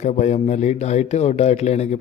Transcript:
भाई हमने ली डाइट, और डाइट लेने के।